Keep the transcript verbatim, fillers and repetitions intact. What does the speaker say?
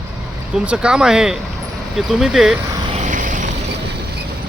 तुमचं काम आहे की तुम्ही ते.